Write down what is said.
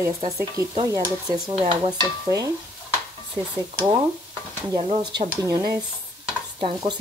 Ya está sequito, ya el exceso de agua se fue, se secó, ya los champiñones están cocidos.